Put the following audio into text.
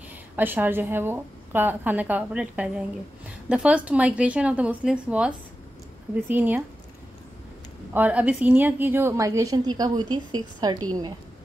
अशार जो है वो खाना काबा पर लटकाए जाएंगे। The first migration of the Muslims was Abyssinia. और अबिसीनिया की जो माइग्रेशन थी कब हुई थी? 613 में।